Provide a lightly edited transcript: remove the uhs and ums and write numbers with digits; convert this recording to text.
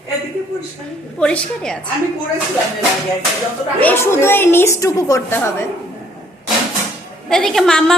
এদিকে পরিষ্কার। পরিষ্কারই আছে। আমি করেছিলাম এর আগে একবার, যতটা এই শুধু এই নিচটুকু করতে হবে। এদিকে মাম্মা।